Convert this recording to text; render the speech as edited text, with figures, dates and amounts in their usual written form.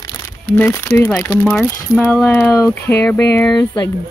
Mystery, like a marshmallow, Care Bears, like